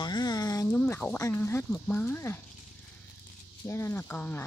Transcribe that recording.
Đã nhúng lẩu ăn hết một mớ rồi, cho nên là còn lại.